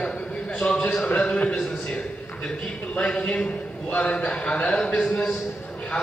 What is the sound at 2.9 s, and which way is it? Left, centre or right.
A man's voice, left.